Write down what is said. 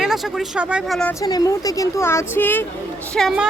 আশা করি সবাই ভালো আছেন। এই মুহূর্তে কিন্তু আছি শ্যামা।